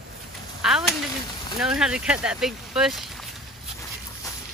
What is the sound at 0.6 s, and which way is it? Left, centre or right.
Speech, centre.